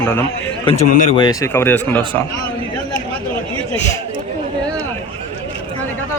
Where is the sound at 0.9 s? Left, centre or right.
Left.